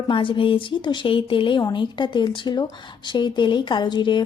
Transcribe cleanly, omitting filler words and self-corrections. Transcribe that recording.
মাছ ভেজেছি, তো সেই তেলেই অনেকটা তেল ছিল, সেই তেলেই কালো জিরে।